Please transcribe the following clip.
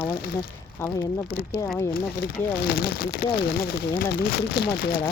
அவன் என்ன பிடிக்க, அவன் என்ன பிடிக்க, அவன் என்ன பிடிக்க, அவன் என்ன பிடிக்க. ஏன்டா நீ பிடிக்க மாட்டியாடா?